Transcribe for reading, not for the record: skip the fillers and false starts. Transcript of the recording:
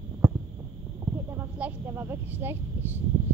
Okay, der war schlecht, der war wirklich schlecht. Ich